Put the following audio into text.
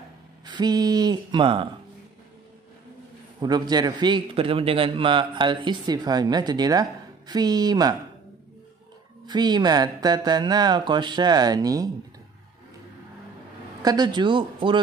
Fi ma. Huruf jar fi bertemu dengan ma al-istifhamiyah jadilah fima. Fima tatanaqashani. Ketujuh, huruf